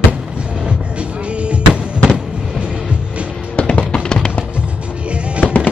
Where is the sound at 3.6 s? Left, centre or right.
Left.